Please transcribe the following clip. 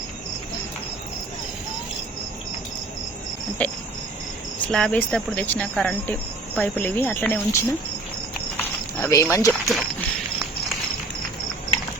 అంటే స్లాబ్ వేసేటప్పుడు తెచ్చిన కరెంటు పైపులు ఇవి, అట్లనే ఉంచిన, అవి ఏమని చెప్తున్నాం.